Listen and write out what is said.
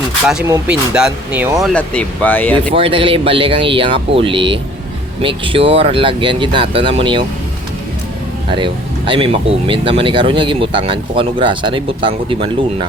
Kasi mong pendant niyo, latibay. Before ta gali ibalik ang iya nga pulley, make sure lagyan gid naton amo niyo. Ari, oh. Ay, may makomment naman ni karon nga ginbutangan ko kuno grasa, ano ibutang ko di man luna.